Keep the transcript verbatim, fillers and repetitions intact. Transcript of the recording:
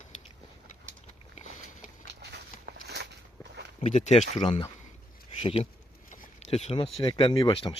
Bir de ters duranla. Şu şekil. Ters duranla sineklenmeye başlamış.